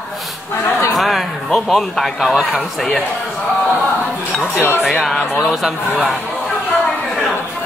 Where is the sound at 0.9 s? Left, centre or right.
Centre.